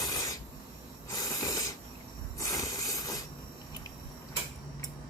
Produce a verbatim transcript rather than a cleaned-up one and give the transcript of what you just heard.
(no speech)